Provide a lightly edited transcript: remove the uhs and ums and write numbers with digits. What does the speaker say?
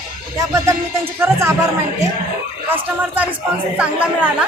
त्याबद्दल मी त्यांचे खरंच आभार मानते. कस्टमरचा रिस्पॉन्स चांगला मिळाला.